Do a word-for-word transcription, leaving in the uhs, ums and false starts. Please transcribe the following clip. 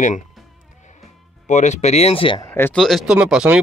Miren, por experiencia, esto, esto me pasó a mí.